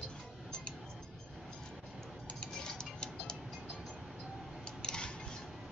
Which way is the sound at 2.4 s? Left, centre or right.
Centre.